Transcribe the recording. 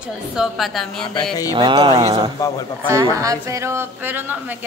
Sopa también de... Ahí Beto la hizo, el papá. Sí. Ah, pero no me